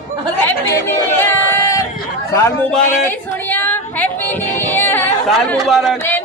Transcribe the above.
Happy new year. साल मुबारक। सुनिया, happy new year. साल मुबारक।